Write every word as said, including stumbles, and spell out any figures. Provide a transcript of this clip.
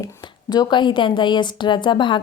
जो काही त्यांचा एक्स्ट्राचा भाग.